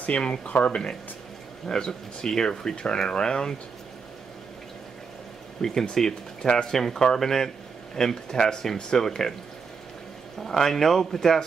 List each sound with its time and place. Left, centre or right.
0.0 s speech: left
1.7 s speech: centre
5.6 s speech: centre
10.4 s speech: centre